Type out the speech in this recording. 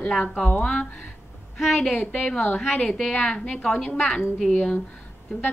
Là có hai đề TM, hai đề TA, nên có những bạn thì chúng ta.